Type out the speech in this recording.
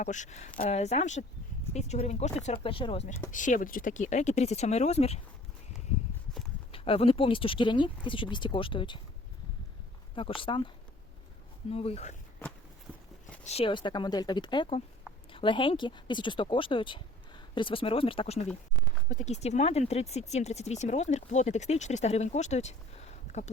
Також замша, 1000 гривень коштують, 41 розмір. Ще будуть ось такі еки, 37 розмір. Вони повністю шкіряні, 1200 коштують. Також стан нових. Ще ось така моделька від Еко. Легенькі, 1100 коштують. 38 розмір, також нові. Ось такий Steve Madden, 37-38 розмір, плотний текстиль, 400 гривень коштують. Така.